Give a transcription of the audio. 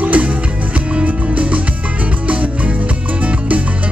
(no speech)